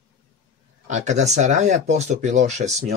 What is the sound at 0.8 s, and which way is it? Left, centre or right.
Speech, right.